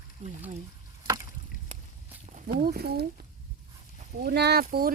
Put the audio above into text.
นี่หอย ปูปู ปูนาปู